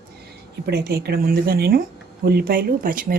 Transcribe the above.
ఇప్పుడైతే ఇక్కడ ముందుగా నేను ఉల్లిపాయలు, పచ్చిమిరపకాయలు.